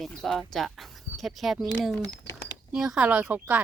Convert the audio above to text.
ก็จะ แคบๆนิดนึง เนี่ยค่ะรอยเขากัด